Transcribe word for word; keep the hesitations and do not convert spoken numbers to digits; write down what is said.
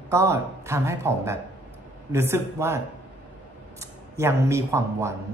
ก็ทำให้ผมแบบ รู้สึกว่า ยังมีความหวัง